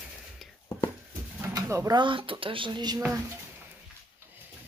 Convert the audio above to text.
Dobra, tu też daliśmy.